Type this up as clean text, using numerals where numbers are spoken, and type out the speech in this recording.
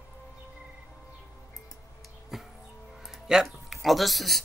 Yep, all this is.